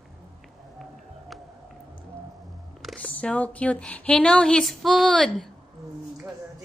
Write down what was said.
So cute. He know his food.